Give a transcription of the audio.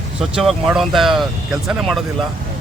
ಸ್ವಚ್ಛವಾಗಿ ಮಾಡುವಂಥ ಕೆಲಸನೇ ಮಾಡೋದಿಲ್ಲ.